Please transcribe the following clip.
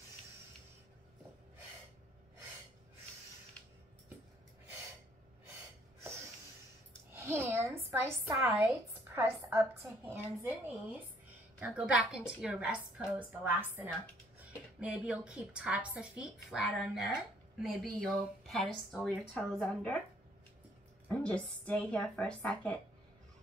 Hands by sides, press up to hands and knees. Now go back into your rest pose, Balasana. Maybe you'll keep tops of feet flat on mat. Maybe you'll pedestal your toes under and just stay here for a second.